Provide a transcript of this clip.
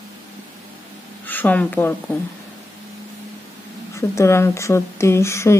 সম্পর্ক। সুতরাং 3600।